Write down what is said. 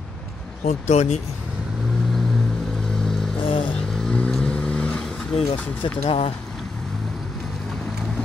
本当に。ああ、すごい場所に来ちゃったな。